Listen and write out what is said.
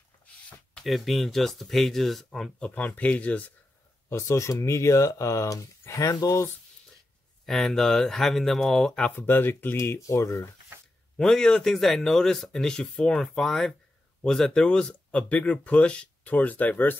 It being just the pages upon pages of social media handles and having them all alphabetically ordered. One of the other things that I noticed in issue 4 and 5 was that there was a bigger push towards diversity.